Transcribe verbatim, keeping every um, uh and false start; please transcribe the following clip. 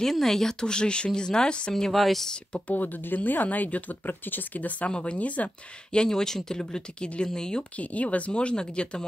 Длинная, я тоже еще не знаю, сомневаюсь по поводу длины. Она идет вот практически до самого низа. Я не очень-то люблю такие длинные юбки, и, возможно, где-то